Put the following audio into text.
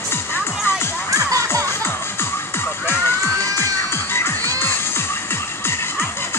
I don't get how he does that.